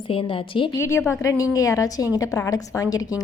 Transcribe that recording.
சேர்ந்தாச்சு. Video பார்க்குற நீங்கள் யாராச்சும் என்கிட்ட ப்ராடக்ட்ஸ் வாங்கியிருக்கீங்க.